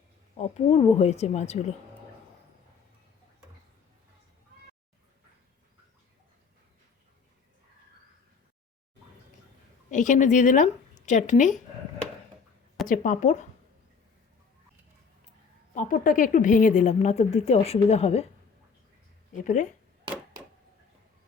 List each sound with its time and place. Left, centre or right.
0.3 s a woman's voice: left
9.9 s speech: left
12.9 s a woman's voice: left
15.7 s a woman's voice: left